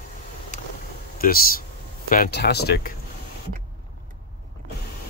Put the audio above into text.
This fantastic.